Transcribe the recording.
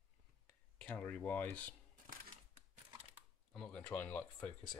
Calorie wise, I'm not going to try and like focus it.